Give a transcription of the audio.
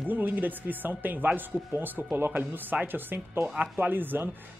Segundo link da descrição tem vários cupons que eu coloco ali no site, eu sempre estou atualizando.